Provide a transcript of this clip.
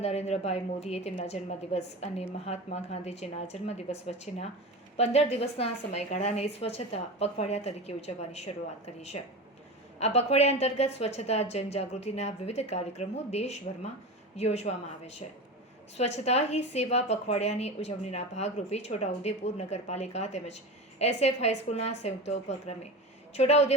નરેન્દ્રભાઈ મોદીએ તેમના જન્મદિવસ અને મહાત્મા ગાંધીજીના જન્મદિવસ વચ્ચેના 15 દિવસના સમયગાળાને સ્વચ્છતા પખવાડિયા તરીકે ઉજવવાની શરૂઆત કરી છે. આ પખવાડિયા અંતર્ગત સ્વચ્છતા જનજાગૃતિના વિવિધ કાર્યક્રમો દેશભરમાં યોજવામાં આવે છે. સ્વચ્છતા હી સેવા પખવાડિયાની ઉજવણીના ભાગરૂપે છોટાઉદેપુર નગરપાલિકા તેમજ એસએફ હાઈસ્કૂલના સંયુક્ત ઉપક્રમે છોટાઉદેપુર.